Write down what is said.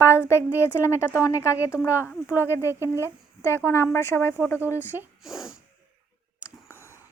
5 bag দিয়েছিলাম, এটা তো অনেক আগে তোমরা ব্লগে দেখে নিলে। তো এখন আমরা সবাই ফটো তুলছি।